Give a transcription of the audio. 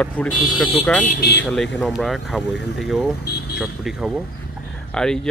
চটপটি ফুচকার দোকান, ইনশাল্লাহ এখানেও আমরা খাবো, এখান থেকেও চটপটি খাবো। আর এই যে।